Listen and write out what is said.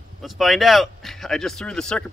Let's find out. I just threw the circuit